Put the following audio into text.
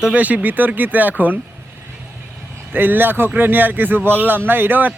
বেশি বিতর্কিত এখন, এই লেখকরে নিয়ে আর কিছু বললাম না, এটাও।